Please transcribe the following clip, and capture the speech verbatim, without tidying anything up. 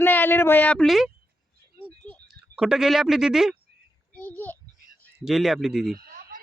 नाही आली रे भैया आपली? कुठं गेली आपली दीदी? गेली आपली दीदी.